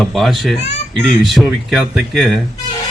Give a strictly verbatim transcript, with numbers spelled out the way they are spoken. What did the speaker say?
ಭಾಷೆ ಇಡೀ ವಿಶ್ವವಿಖ್ಯಾತಕ್ಕೆ.